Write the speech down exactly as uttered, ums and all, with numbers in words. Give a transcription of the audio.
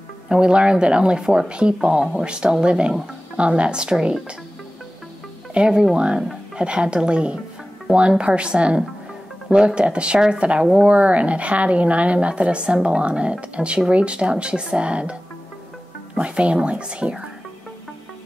And we learned that only four people were still living on that street. Everyone had had to leave. One person looked at the shirt that I wore and it had a United Methodist symbol on it, and she reached out and she said, "My family's here."